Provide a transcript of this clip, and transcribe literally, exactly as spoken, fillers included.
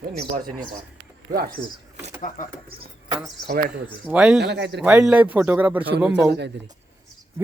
निबारचे निबार अशी होती. Wild wild life photographer Shubham भाऊ. काहीतरी.